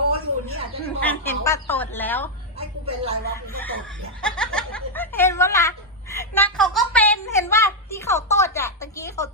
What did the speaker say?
อยู่เนี่ยจะบอก เห็นป้าตดแล้ว ไอ้กูเป็นไรวะกูก็ตดเนี่ย เห็นว่าล่ะนะเขาก็เป็นเห็นว่าที่เขาตดอ่ะตะกี้เขา